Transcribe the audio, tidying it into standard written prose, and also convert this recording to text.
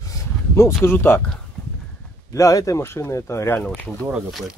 Ну, скажу так, для этой машины это реально очень дорого, поэтому.